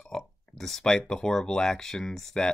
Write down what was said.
despite the horrible actions that